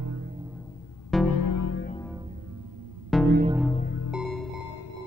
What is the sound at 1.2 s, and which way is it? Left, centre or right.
Music, left.